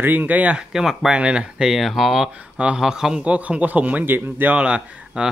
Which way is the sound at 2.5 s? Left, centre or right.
Right.